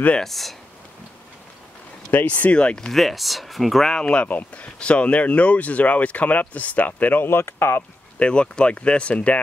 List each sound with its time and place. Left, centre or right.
0.2 s speech: centre
2.1 s speech: left
2.9 s speech: centre
3.9 s speech: centre
4.2 s speech: left
7.2 s speech: left
8.2 s speech: left